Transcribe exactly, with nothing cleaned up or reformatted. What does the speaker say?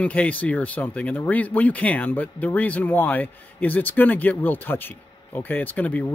N K C or something. And the reason, well, you can, but the reason why is it's gonna get real touchy. Okay, it's gonna be